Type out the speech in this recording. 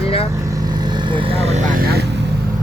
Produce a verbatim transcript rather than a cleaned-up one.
นี่นะครับ หมื่นเก้าพันบาทครับ